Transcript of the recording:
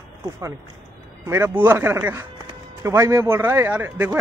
फूफा नहीं, मेरा बुआ का लड़का। तो भाई मैं बोल रहा है यार देखो।